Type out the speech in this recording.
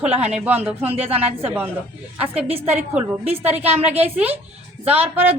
খোলা হয়নি, বন্ধ। ফোন দিয়ে জানা দিছে বন্ধ। আজকে 20 তারিখ খুলবো। 20 তারিখে আমরা গেছি, যাওয়ার পরে।